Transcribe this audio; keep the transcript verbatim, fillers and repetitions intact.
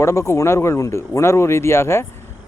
உடம்புக்கு உணர்வுகள் உண்டு. உணர்வு ரீதியாக.